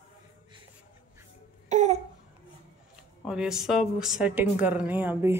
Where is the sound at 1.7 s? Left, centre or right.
Right.